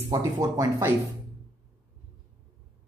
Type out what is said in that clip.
44.5.